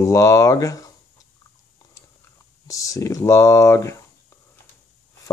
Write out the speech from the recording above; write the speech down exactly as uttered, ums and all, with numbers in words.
Log, let's see, log.